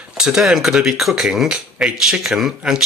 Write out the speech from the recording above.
Today I'm going to be cooking a chicken and